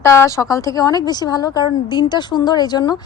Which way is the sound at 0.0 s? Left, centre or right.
Centre.